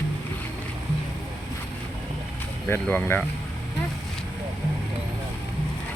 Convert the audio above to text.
เบ็ดลวงแล้ว